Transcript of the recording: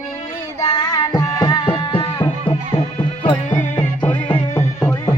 நீதானா? சொல் சொல் சொல்.